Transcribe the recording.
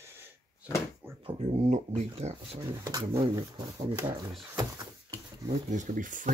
So we probably will not need that. So at the moment, I can't find my batteries. I'm hoping there's going to be three.